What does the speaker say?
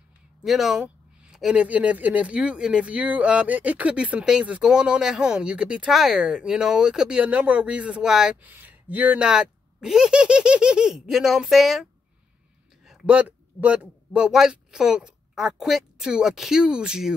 You know, and if you, it could be some things that's going on at home. You could be tired. You know, it could be a number of reasons why you're not, you know what I'm saying? But white folks are quick to accuse you.